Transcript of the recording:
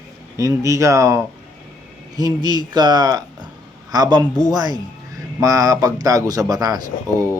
Hindi ka habang buhay makakapagtago sa batas o.